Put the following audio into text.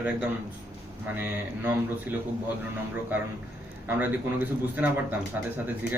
একদম মানে নম্র ছিল, খুব ভদ্র নম্র। কারণ আমরা যদি কোনো কিছু বুঝতে না পারতাম সাথে সাথে।